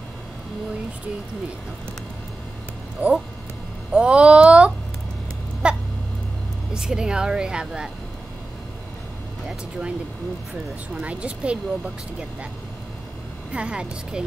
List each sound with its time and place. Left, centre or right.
3.0 s speech: right
5.6 s a sound: centre
6.7 s speech: centre
9.5 s speech: centre
11.0 s speech: centre
13.5 s speech: centre